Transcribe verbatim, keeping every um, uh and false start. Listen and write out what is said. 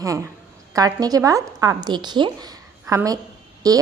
हैं। काटने के बाद आप देखिए हमें।